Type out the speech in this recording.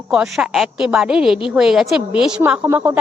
কষা একেবারে রেডি হয়ে গেছে, বেশ মাখো মাখো।